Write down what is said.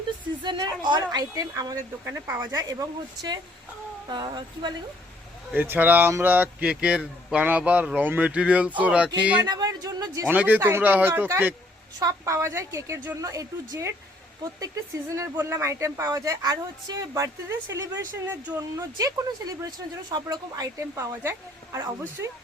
কিন্তু সিজনের all item আমাদের দোকানে পাওয়া যায়। এবং হচ্ছে কি বলে গো? এছাড়া আমরা কেকের বানাবার র মেটেরিয়ালসও রাখি। কেক বানাবার জন্য যে সমস্ত অনেকেই তোমরা হয়তো item দরকার, সব পাওয়া যায় কেকের জন্য A to Z। প্রত্যেকটা সিজনের বললাম আইটেম পাওয়া যায়। আর হচ্ছে বার্থডে সেলিব্রেশনের জন্য, যে কোনো সেলিব্রেশনের জন্য সব রকম আইটেম পাওয়া যায়। আর অবশ্যই।